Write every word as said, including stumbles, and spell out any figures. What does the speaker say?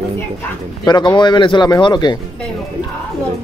Pero ¿cómo ve Venezuela, mejor o qué?